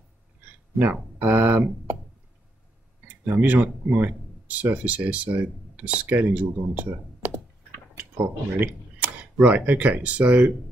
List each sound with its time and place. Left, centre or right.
0.8 s speech: right
3.3 s speech: right
8.5 s speech: right